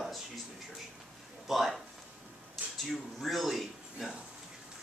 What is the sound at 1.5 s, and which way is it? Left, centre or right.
Speech, centre.